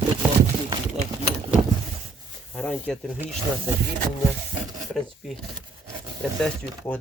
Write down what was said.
Комплект є тут. Гарантія трьохрічна, закріплення. В принципі, я тестю такого.